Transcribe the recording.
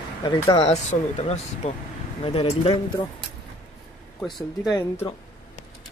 Rarità assoluta, però si può vedere di dentro. Questo è il di dentro.